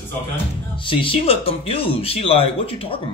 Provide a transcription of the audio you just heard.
Okay. See, she looked confused. She like, what you talking